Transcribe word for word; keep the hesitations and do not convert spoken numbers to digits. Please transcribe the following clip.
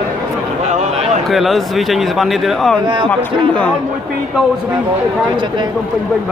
អូខេឥឡូវស្វីចេញពីសវណ្ណនេះទៀតអូម៉ាប់ឆ្វេងទៅ មួយពីរដូរស្វីទៅខាងរាជធានីភ្នំពេញវិញ។